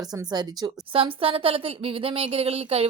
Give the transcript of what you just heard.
സംസാരിച്ചു. സംസ്ഥാന തലത്തിൽ വിവിധ മേഖലകളിൽ കഴിവ്.